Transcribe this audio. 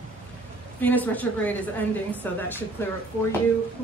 Venus retrograde is ending, so that should clear up for you.